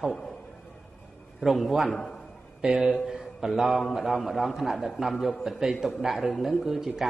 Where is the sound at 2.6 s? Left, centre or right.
Centre.